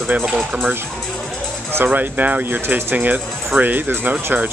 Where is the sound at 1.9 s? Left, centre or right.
Right.